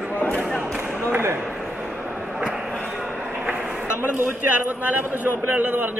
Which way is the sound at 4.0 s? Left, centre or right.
Right.